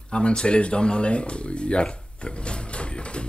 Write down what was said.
Am înțeles, domnule. Iartă-mă, prietene.